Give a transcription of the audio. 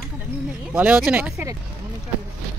భలే వచ్చినాయి.